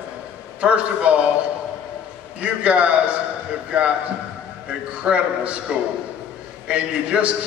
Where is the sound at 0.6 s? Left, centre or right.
Right.